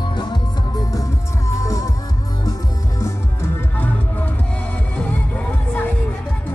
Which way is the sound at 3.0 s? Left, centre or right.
Left.